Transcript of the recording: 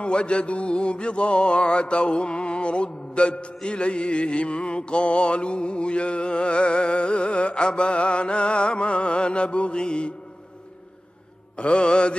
وجدوا بضاعتهم ردت إليهم قالوا يا أبانا ما نبغي. هذه.